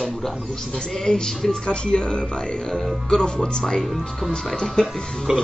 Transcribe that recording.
Wo du anrufst und sagst, ey, ich bin jetzt gerade hier bei God of War 2 und komme nicht weiter. God.